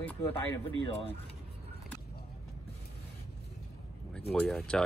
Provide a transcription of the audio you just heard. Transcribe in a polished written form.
Cái cưa tay là vứt đi rồi. Ngồi chờ.